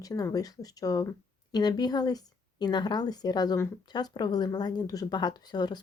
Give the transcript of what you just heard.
Чином вийшло, що і набігались, і награлися, і разом час провели. Меланія дуже багато всього.